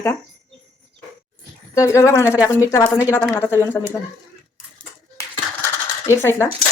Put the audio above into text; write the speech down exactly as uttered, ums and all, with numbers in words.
आता तर रगडा बनवण्यासाठी आपण मीठचा वापर नाही केला होता, म्हणून आता चवीनुसार मीठ घालू. एक साईडला.